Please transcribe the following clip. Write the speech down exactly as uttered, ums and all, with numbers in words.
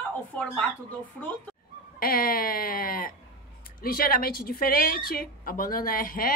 O formato do fruto é ligeiramente diferente, a banana é reta.